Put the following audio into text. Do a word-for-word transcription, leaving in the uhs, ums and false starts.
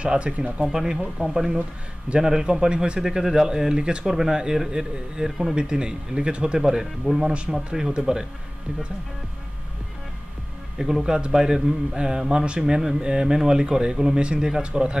আছে কিনা। Company company general company হয়েছে দেখে যে লিকেজ করবে না, এর এর এর কোনো ভিত্তি নেই। লিকেজ হতে পারে, ভুল মানুষ মাত্রই হতে পারে, ঠিক আছে। এগুলো কাজ বাইরের মানুষই ম্যানুয়ালি করে, এগুলো মেশিন দিয়ে কাজ করা থাকে।